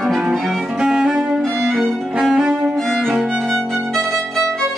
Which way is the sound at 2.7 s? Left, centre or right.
Centre.